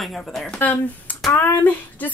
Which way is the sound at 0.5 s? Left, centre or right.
Left.